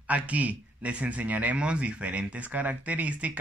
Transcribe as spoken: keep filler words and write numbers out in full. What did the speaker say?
Aquí les enseñaremos diferentes características.